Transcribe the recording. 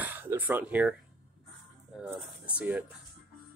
The front here, you can see it.